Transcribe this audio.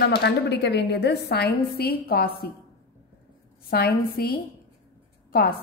நம்ம கண்டுபிடிக்க வேண்டியது sin C cos C. Sin C cos.